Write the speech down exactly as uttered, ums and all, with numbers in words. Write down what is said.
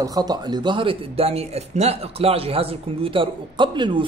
الخطأ اللي ظهرت قدامي أثناء إقلاع جهاز الكمبيوتر وقبل الوصول.